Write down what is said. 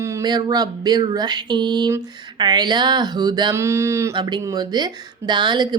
மிர் ரப்பிர் ரஹீம். அலா ஹுதம் அப்படிங்கும்போது தாலுக்கு.